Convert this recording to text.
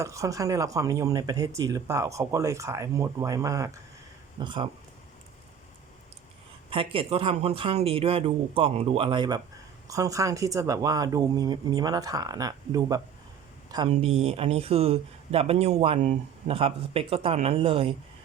ค่อนข้างได้รับความนิยมในประเทศจีนหรือเปล่า เขาก็เลยขายหมดไวมาก นะครับ แพ็กเกจก็ทำค่อนข้างดีด้วยดูกล่องดูอะไรแบบค่อนข้างที่จะแบบว่าดูมีมาตรฐานอะดูแบบ ทำดี อันนี้คือ W1 นะครับ สเปคก็ตามนั้นเลย